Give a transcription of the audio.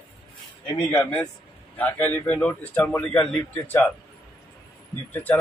Emi garments, Dhaka elephant road, star Mallika, লিফটের 4, লিফটের 4।